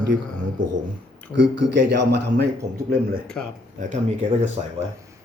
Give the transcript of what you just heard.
ที่ของหลวงปู่หงส์คือแกจะเอามาทำให้ผมทุกเล่มเลย ครับ แต่ถ้ามีแกก็จะใส่ไว้